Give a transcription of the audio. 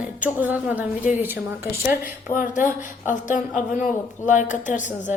Çok uzatmadan video geçelim arkadaşlar. Bu arada alttan abone olup like atarsanız.